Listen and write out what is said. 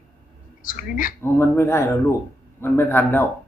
สุดเลยนะ มันไม่ได้แล้วลูก มันไม่ทันแล้ว